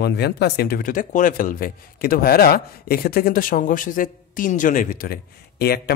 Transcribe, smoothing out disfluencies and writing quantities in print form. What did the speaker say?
V1 plus M2 V2-তে করে ফেলবে। কিন্তু ভাইয়ারা, এক্ষেত্রে কিন্তু সংঘর্ষ হচ্ছে তিনজনের ভিতরে, এই একটা।